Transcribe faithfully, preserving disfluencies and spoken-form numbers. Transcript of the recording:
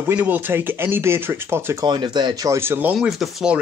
The winner will take any Beatrix Potter coin of their choice along with the florin.